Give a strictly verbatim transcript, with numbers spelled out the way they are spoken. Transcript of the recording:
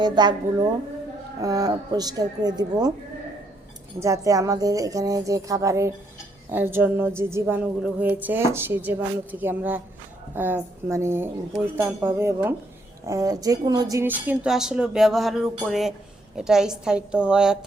দাগগুলো পরিষ্কার করে দিব, যাতে আমাদের এখানে যে খাবারের জন্য যে জীবাণুগুলো হয়েছে সেই জীবাণু থেকে আমরা মানে পরিত্রাণ পাবো। এবং যে কোনো জিনিস কিন্তু আসলে ব্যবহারের উপরে এটা স্থায়িত্ব হয়।